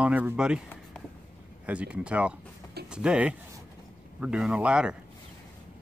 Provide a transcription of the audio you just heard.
On everybody. As you can tell, today we're doing a ladder.